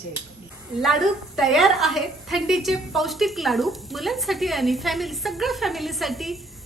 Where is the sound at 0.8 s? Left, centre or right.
Centre.